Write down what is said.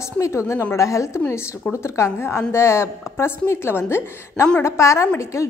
Meet வந்து நம்மளோட health minister கொடுத்துருக்காங்க. அந்த ப்ரெஸ் மீட்டில் வந்து நம்மளோட பாராமெடிக்கல்